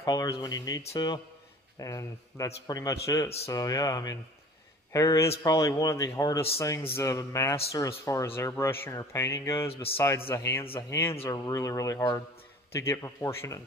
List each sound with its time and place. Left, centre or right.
0.0 s speech: centre